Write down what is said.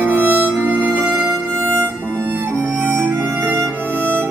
(no speech)